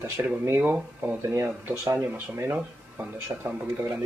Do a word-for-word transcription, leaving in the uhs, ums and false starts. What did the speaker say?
Taller conmigo cuando tenía dos años más o menos, cuando ya estaba un poquito grande.